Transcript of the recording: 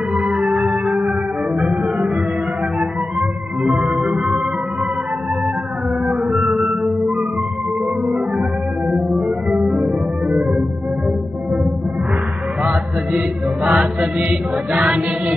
Vasavi Vasavi ओ जानी।